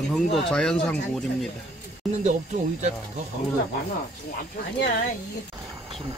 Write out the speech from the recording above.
영흥도 자연산 굴입니다. 있는데 없으면 의자 더 아니야, 이게.